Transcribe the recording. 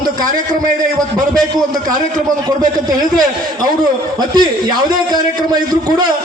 ಒಂದು ಕಾರ್ಯಕ್ರಮ ಇದೆ, ಇವತ್ತು ಬರಬೇಕು, ಒಂದು ಕಾರ್ಯಕ್ರಮವನ್ನು ಕೊಡ್ಬೇಕಂತ ಹೇಳಿದ್ರೆ ಅವರು ಅತಿ ಯಾವುದೇ ಕಾರ್ಯಕ್ರಮ ಇದ್ರೂ ಕೂಡ.